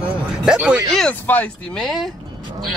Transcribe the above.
That boy is feisty, man.